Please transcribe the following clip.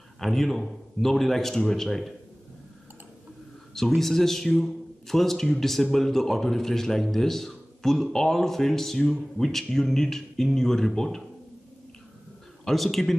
And you know, nobody likes to wait, right? So we suggest you first you disable the auto refresh like this, pull all fields which you need in your report. Also keep in